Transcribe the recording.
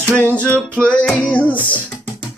Stranger place.